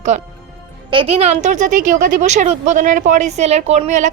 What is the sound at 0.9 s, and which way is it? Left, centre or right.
A woman's voice, centre.